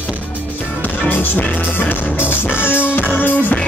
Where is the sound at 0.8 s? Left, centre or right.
Left.